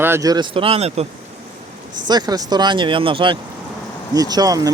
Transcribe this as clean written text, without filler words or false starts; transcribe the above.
Раджу ресторани, то з цих ресторанів я, на жаль, нічого вам не